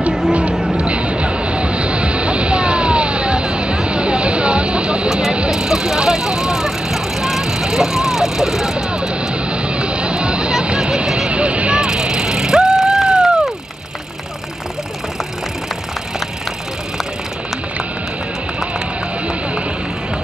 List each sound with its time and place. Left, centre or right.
0.3 s a sound: right
0.7 s music: right
5.5 s vehicle: right
8.7 s music: right
11.8 s vehicle: right